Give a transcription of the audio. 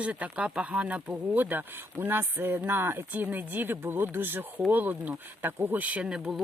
Дуже така погана погода. У нас на тій неділі було дуже холодно, такого ще не було.